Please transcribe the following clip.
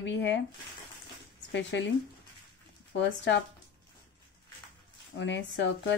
भी है। Specially first आप उन्हें सर्कल।